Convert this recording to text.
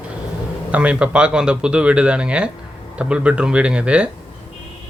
நம்ம இப்போ பார்க்க வந்த புது வீடு தானுங்க. டபுள் பெட்ரூம் வீடுங்க இது.